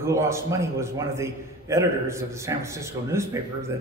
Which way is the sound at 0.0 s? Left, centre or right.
Centre.